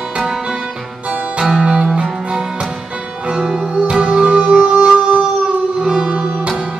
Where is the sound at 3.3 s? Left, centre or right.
Centre; by 6.5 s right.